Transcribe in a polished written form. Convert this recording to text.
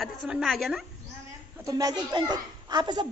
समझ में आ गया ना? तो मैजिक पेन को आप ऐसे।